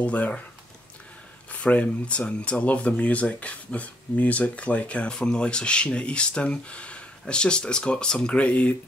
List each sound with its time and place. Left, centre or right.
0.0 s speech: centre
1.5 s speech: centre